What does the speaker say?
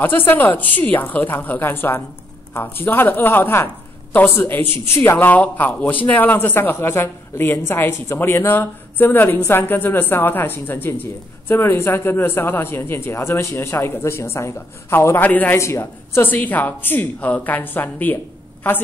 好，这三个去氧核糖核苷酸，好，其中它的2号碳都是 H 去氧喽。好，我现在要让这三个核苷酸连在一起，怎么连呢？这边的磷酸跟这边的3号碳形成键结，这边的磷酸跟这边的3号碳形成键结，然后这边形成下一个，这形成上一个。好，我把它连在一起了，这是一条聚核苷酸链，它是。